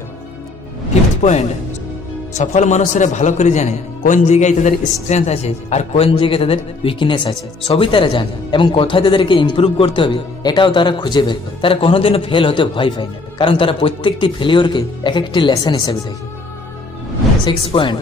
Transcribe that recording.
Fifth point, সফল মানুষেরা ভালো করে জানে কোন জায়গায় তাদের স্ট্রেংথ আছে আর কোন জায়গায় তাদের উইকনেস আছে, সবই তারা জানে এবং কোথায় তাদেরকে ইমপ্রুভ করতে হবে এটাও তারা খুঁজে বের করে। তারা কোনোদিনও ফেল হতে ভয় পায় না, কারণ তারা প্রত্যেকটি ফেলিওরকে এক একটি লেসন হিসেবে দেখে। Six point.